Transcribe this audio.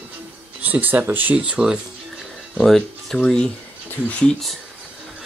Six separate sheets with 3 2 sheets.